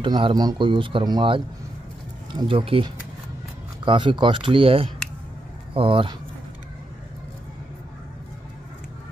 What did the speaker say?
Hormone को use करूँगा आज, जो कि काफ़ी कॉस्टली है और।